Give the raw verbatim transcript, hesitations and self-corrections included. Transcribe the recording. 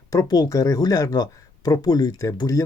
Прополка: регулярно прополюйте бур'яни.